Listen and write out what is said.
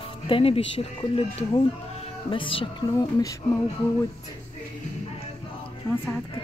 التاني بيشيل كل الدهون بس شكله مش موجود. أنا ساعات.